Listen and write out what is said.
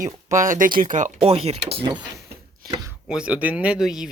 І декілька огірків. Ось один не доїв.